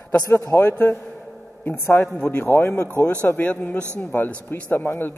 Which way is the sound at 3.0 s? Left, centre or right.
Left.